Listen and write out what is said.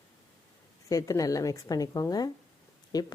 சேர்த்து நல்லா மிக்ஸ் பண்ணிக்கோங்க. இப்போ